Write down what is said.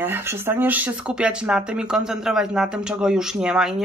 Przestaniesz się skupiać na tym i koncentrować na tym, czego już nie ma i nie